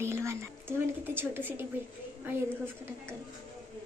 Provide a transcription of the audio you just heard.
वाला। तो मैंने कितनी छोटी सी डिब्बी, और ये देखो उसका ढक्कन।